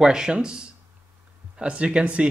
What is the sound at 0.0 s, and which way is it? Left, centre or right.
Speech, centre.